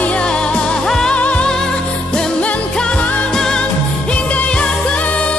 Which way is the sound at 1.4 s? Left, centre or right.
Centre.